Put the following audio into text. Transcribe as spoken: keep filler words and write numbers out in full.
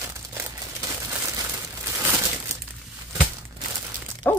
Oh,